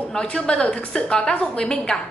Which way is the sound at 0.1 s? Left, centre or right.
Left.